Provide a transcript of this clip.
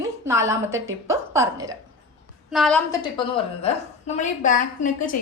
ഇനി നാലാമത്തെ ടിപ്പ് പറഞ്ഞുതരാം. നാലാമത്തെ ടിപ്പ് എന്ന് പറയുന്നത്, നമ്മൾ ഈ ബാക്ക് നെക്ക്.